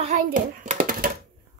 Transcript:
Behind him.